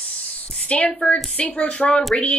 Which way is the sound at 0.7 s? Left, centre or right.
Left.